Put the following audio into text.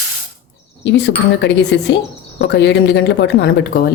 ఇవి శుభ్రంగా కడిగేసేసి ఒక 7-8 గంటల పాటు నానబెట్టుకోవాలి.